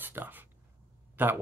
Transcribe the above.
Stuff. That